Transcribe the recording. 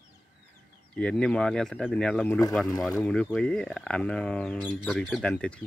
ఇవన్నీ మామూలుగా వెళ్తుంటే అది నీళ్ళలో మునిగిపోతుంది. మామూలుగా మునిగిపోయి అన్నం దొరికితే దాన్ని తెచ్చుకుని.